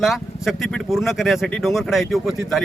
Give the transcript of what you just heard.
शक्तीपीठ पूर्ण करण्यासाठी डोंगरखडा येथे उपस्थित झाले.